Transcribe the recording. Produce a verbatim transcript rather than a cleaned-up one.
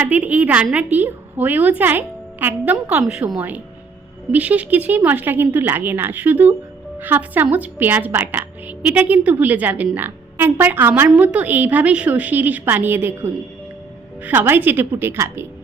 তাদের এই রান্নাটি হয়েও যায় একদম কম সময়ে। বিশেষ কিছুই মশলা কিন্তু লাগে না, শুধু হাফ চামচ পেঁয়াজ বাটা, এটা কিন্তু ভুলে যাবেন না। একবার আমার মতো এইভাবে সর্ষে ইলিশ বানিয়ে দেখুন, সবাই চেটেপুটে খাবে।